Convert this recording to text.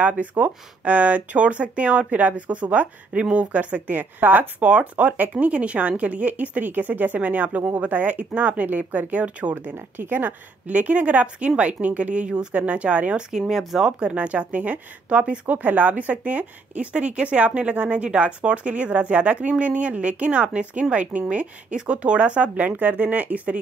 आप इसको छोड़ सकते हैं और फिर आप इसको सुबह रिमूव कर सकते हैं। डार्क स्पॉट्स और एक्नी के निशान के लिए इस तरीके से जैसे मैंने आप लोगों को बताया इतना आपने लेप करके और छोड़ देना, ठीक है ना। लेकिन अगर आप स्किन वाइटनिंग के लिए यूज़ करना चाह रहे हैं और स्किन में अब्जॉर्ब करना चाहते हैं तो आप इसको फैला भी सकते हैं। इस तरीके से आपने लगाना है जी। डार्क स्पॉट्स के लिए ज़रा ज़्यादा क्रीम लेनी है, लेकिन आपने स्किन वाइटनिंग में इसको थोड़ा सा ब्लेंड कर देना है इस तरीके।